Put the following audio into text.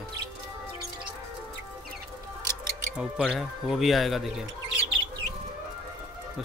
और ऊपर है वो भी आएगा। देखिए।